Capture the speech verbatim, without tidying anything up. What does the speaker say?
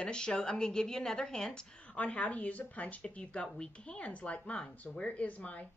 Gonna show, I'm gonna give you another hint on how to use a punch if you've got weak hands like mine. So where is my